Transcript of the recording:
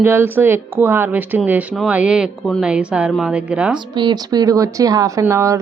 Brinjals ఎక్కువ harvesting చేసినాం, అయ్యే ఎక్కువ ఉన్నాయి ఈసారి మా దగ్గర. స్పీడ్ స్పీడ్ వచ్చి half an hour.